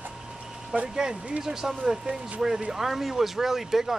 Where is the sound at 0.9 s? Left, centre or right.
Centre.